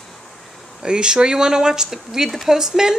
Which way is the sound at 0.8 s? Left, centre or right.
Centre.